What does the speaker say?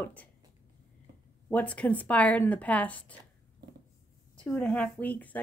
What's conspired in the past 2.5 weeks, I